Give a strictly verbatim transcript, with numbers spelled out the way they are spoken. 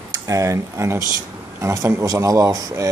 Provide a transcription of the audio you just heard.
And and I've, and I think there was another.